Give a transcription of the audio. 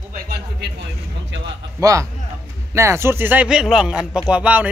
ผมไปก่อนชุดเพชรของเชียวอะครับ บ่ น่ะ ชุดสิใส่เพลงร้องอันประกอบว่าวนี่